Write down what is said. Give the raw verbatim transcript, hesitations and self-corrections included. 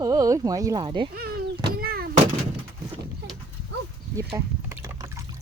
ออหัวอีหลาเด้ อืมกินน้ำ หยิบไป